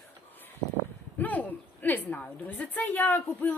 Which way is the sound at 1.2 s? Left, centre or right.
Left.